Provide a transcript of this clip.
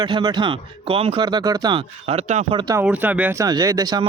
બેઠા બેઠા, કોમ કરતા કરતા, હરતા ફરતા, ઉઠતા બેસતા જય દશામાં.